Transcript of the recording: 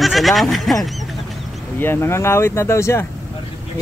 Salamat. Ayan, nangangawit na daw siya.